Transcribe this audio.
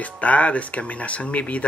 Potestades que amenazan mi vida.